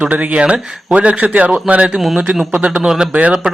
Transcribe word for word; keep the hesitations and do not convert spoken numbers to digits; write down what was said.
തുടരുകയാണ്. ഒരു ലക്ഷത്തി അറുപത്തിനാലായിരത്തി മുന്നൂറ്റി മുപ്പത്തെട്ട് എന്ന് പറയുന്ന ഭേദപ്പെട്ട.